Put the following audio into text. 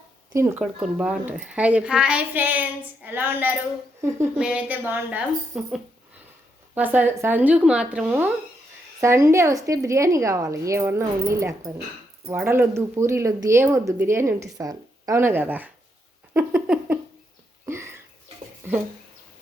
తిను, కడుక్కొని బాగుంటుంది. హాయ్ చెప్పు. హాయ్ ఫ్రెండ్స్, ఎలా ఉన్నారు? మేమైతే బాగుండాం. మా సంజుకు మాత్రము సండే వస్తే బిర్యానీ కావాలి. ఏమన్నా ఉన్ని లేకపోయినా వడలొద్దు, పూరీలొద్దు, ఏమొద్దు, బిర్యానీ ఉంటే చాలు. అవునా కదా?